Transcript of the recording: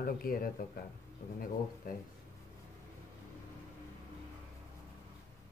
Lo quiero tocar, porque me gusta eso.